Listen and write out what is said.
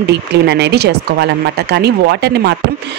Deep clean అనేది చేసుకోవాలన్నమాట. కానీ వాటర్ని మాత్రం